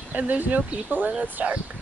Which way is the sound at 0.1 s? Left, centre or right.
Right.